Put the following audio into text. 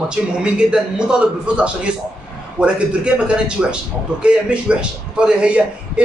ماتشين مهمين جدا، مطالب بالفوز عشان يصعد. ولكن تركيا ما كانتش وحشة، أو تركيا مش وحشة، إيطاليا هي.